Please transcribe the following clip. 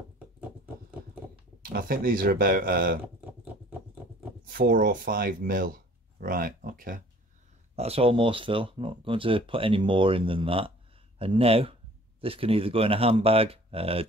I think these are about 4 or 5 mil. Right, okay. That's almost full. I'm not going to put any more in than that. And now this can either go in a handbag, a